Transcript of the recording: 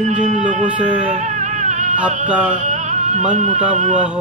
जिन जिन लोगों से आपका मन मुटाव हुआ हो।